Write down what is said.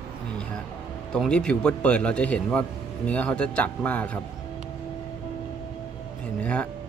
นี่ฮะตรงที่ผิวเปิดๆเราจะเห็นว่าเนื้อเขาจะจัดมากครับ เห็นไหมฮะ